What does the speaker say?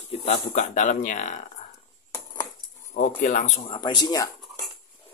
Kita buka dalamnya. Oke, langsung apa isinya?